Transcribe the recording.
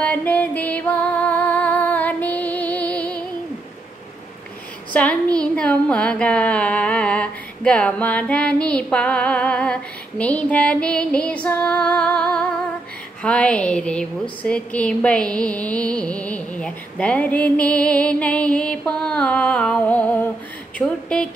दीवानी। सनी धमगा गमधनि पा निधनि निसा, हाय रे उसकी बैया धरने नहीं पाऊँ छुट।